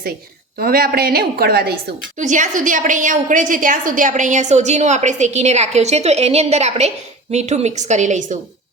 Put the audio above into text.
તો હવે આપણે એને ઉકળવા દઈશું. તો જ્યાં સુધી આપણે અહીંયા ઉકળે છે ત્યાં સુધી આપણે અહીંયા સોજીનું આપણે શેકીને રાખ્યો છે, તો એની અંદર આપણે મીઠું મિક્સ કરી લઈશું.